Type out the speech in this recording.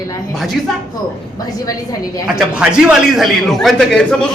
आहे. भाजीचा? हो, भाजीवाली झालेली आहे. अच्छा, भाजीवाली झाली. लोकांचा गैरसमज.